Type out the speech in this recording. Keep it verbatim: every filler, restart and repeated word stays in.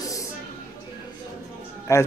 As